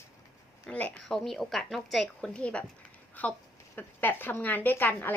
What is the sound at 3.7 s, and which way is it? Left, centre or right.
A woman's voice, left.